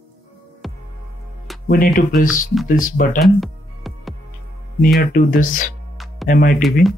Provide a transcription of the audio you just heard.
We need to press this button near to this MITV.